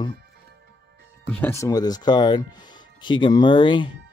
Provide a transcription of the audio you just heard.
Messing with his card. Keegan Murray.